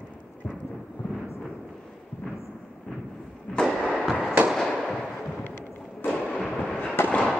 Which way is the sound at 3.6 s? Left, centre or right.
Centre.